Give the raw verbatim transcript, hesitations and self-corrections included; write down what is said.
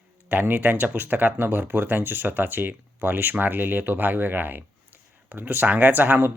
त्यांनी त्यांच्या पुस्तकातनं भरपूर त्यांची स्वतःची पॉलिश मारलेली आहे, तो भाग वेगळा आहे. परंतु सांगायचा हा मुद्दा.